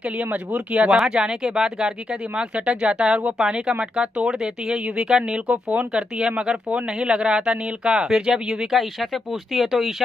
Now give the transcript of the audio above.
के लिए मजबूर किया था। वहाँ जाने के बाद गार्गी का दिमाग सटक जाता है और वो पानी का मटका तोड़ देती है। युविका नील को फोन करती है मगर फोन नहीं लग रहा था नील का। फिर जब युविका ईशा से पूछती है तो ईशा